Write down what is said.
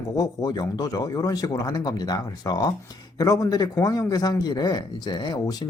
거고 그거 0도죠. 이런 식으로 하는 겁니다. 그래서 여러분들이 공학용 계산기를 이제 오시면.